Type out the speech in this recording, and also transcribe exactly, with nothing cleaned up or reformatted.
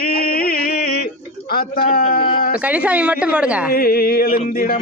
கனிசாமி மட்டும் போடுங்க. எழுந்திட.